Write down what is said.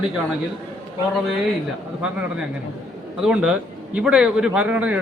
ാണെങ്കിൽ കുറവേ ഇല്ല. അത് ഭരണഘടന അങ്ങനെയാണ്. അതുകൊണ്ട് ഇവിടെ ഒരു ഭരണഘടന.